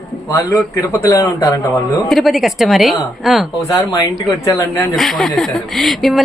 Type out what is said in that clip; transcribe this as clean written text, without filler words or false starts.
వాళ్ళు తిరుపతిలోనే ఉంటారంట వాళ్ళు. తిరుపతి కస్టమరే. ఒకసారి మా ఇంటికి వచ్చేయాలండి అని చెప్పి ఫోన్ చేశారు. మిమ్మల్ని.